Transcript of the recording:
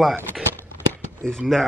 Clock is now.